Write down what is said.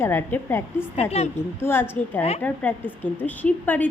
Karate practice থাকে, কিন্তু আজকে ক্যারাটের প্র্যাকটিস কিন্তু শিববাড়ি।